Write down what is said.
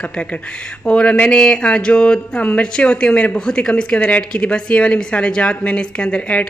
का पैकेट। और मैंने जो मिर्चें होती हैं मैंने बहुत ही कम इसके अंदर ऐड की थी, बस ये वाली मसाले जात मैंने इसके अंदर ऐड।